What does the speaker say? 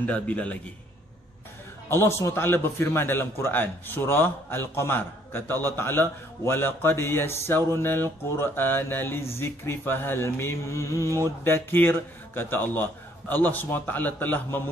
Bila lagi? Allah SWT berfirman dalam Quran, surah Al-Qamar. Kata Allah Ta'ala, "Walaqad yassarnal Qur'ana lizikri fahal mim muddakir." Kata Allah, Allah SWT telah